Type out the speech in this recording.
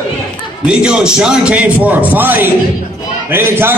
Nico and Sean came for a fight. David.